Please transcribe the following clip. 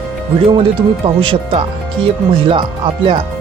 व्हिडिओमध्ये तुम्ही पाहू शकता की एक महिला आपल्या